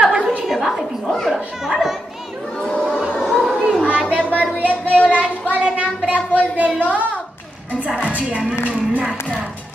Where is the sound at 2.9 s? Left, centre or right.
Centre.